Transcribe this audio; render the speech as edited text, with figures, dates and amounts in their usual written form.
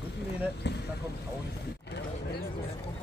Rückenlehne, da komme ich auch nicht.